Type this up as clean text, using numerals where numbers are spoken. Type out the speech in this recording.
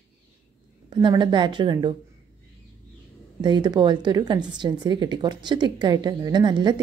അപ്പം നമ്മുടെ ബാറ്റർ കണ്ടു, ഇതുപോലത്തെ ഒരു കൺസിസ്റ്റൻസിയിൽ കിട്ടി. കുറച്ച് തിക്കായിട്ട്, പിന്നെ നല്ല